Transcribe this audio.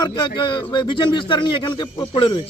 বিছান বিস্তার নিয়ে এখানে পড়ে রয়েছে।